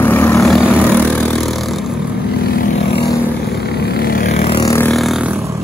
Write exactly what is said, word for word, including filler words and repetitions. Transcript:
(no speech)